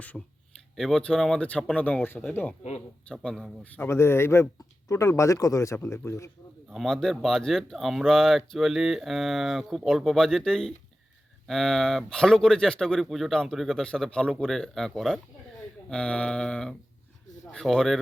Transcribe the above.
এবছর আমাদের 56তম বর্ষ, তাই তো? 56তম বর্ষ। আপনাদের এবার টোটাল বাজেট কত হয়েছে আপনাদের পুজোর? আমাদের বাজেট, আমরা অ্যাকচুয়ালি খুব অল্প বাজেটেই ভালো করে চেষ্টা করি পুজোটা আন্তরিকতার সাথে ভালো করে করার। শহরের।